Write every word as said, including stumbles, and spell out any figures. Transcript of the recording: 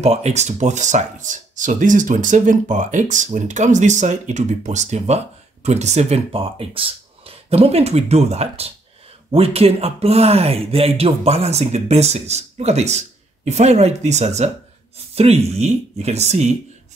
Power x to both sides. So this is twenty-seven power x. When it comes this side, it will be positive twenty-seven power x. The moment we do that, we can apply the idea of balancing the bases. Look at this. If I write this as a three, you can see.